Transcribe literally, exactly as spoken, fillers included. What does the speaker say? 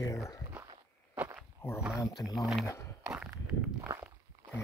Or a mountain lion.